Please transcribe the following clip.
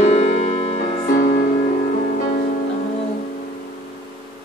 Oh.